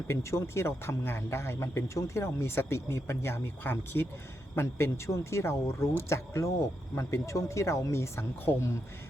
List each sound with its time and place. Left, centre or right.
0.1 s speech: left